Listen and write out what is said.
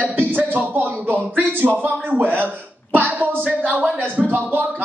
The dictate of God, you don't treat your family well. Bible says that when the Spirit of God